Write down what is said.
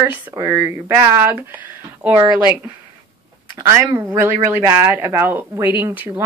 Or your bag, or like, I'm really, really bad about waiting too long.